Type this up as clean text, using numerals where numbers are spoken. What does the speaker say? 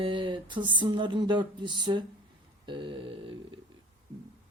Tılsımların dörtlüsü.